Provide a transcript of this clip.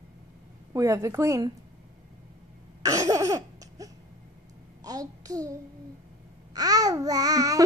We have to clean. Okay. All right.